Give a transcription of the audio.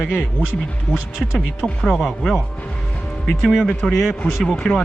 57.2토크라고 하고요. 리튬이온 배터리에 95kWh.